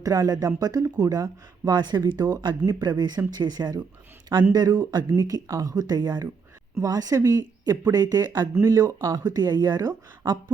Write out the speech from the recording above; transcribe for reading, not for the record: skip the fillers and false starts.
గోత్రాల దంపతులు కూడా వాసవితో అగ్ని ప్రవేశం చేశారు. అందరూ అగ్నికి ఆహుతయ్యారు. వాసవి ఎప్పుడైతే అగ్నిలో ఆహుతి అయ్యారో అప్పుడు.